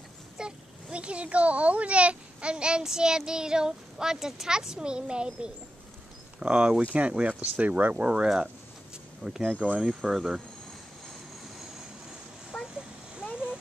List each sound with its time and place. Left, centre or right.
0.4 s a child's voice: centre
9.8 s a child's voice: centre
12.5 s a sound: centre